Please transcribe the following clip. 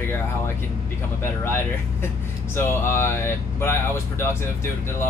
Figure out how I can become a better rider. So, but I was productive, did a lot.